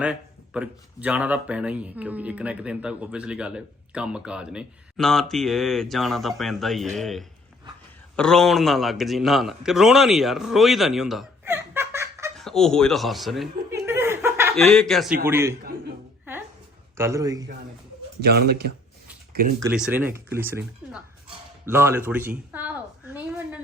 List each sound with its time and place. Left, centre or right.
0.0 s a man's voice: centre
13.8 s chuckle: centre
14.8 s speech: centre
17.0 s speech: centre
18.2 s speech: right
19.5 s speech: centre
21.7 s a sound: centre